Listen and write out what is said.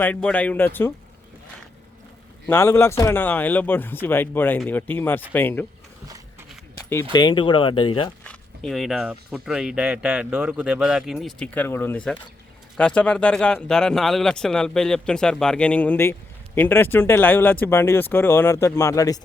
White board అయి ఉండొచ్చు. 4 లక్షల ఎల్లో బోర్డు నుంచి వైట్ బోర్డ్ అయింది. టీ మార్స్ పెయింట్, ఈ పెయింట్ కూడా పడ్డది. ఇక్కడ ఈ డోర్కు దెబ్బ తాకింది. స్టిక్కర్ కూడా ఉంది సార్. కస్టమర్ ధర 4,40,000 చెప్తుంది సార్. బార్గెనింగ్ ఉంది. ఇంట్రెస్ట్ ఉంటే లైవ్లో వచ్చి బండి చూసుకోరు, ఓనర్ తోటి మాట్లాడిస్తా.